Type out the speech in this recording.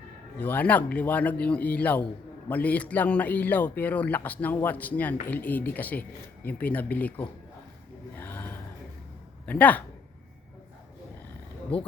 Liwanag, liwanag yung ilaw. Maliit lang na ilaw pero lakas ng watts niyan. LED kasi yung pinabili ko. Yan. Ganda. Bukas.